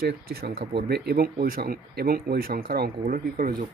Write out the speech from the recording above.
একটি সংখ্যা পড়বে এবং ওই সংখ্যার অঙ্কগুলো কী করবে? যোগ।